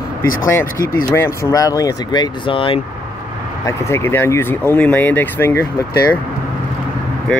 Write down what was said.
These clamps keep these ramps from rattling. It's a great design. I can take it down using only my index finger. Look there. Very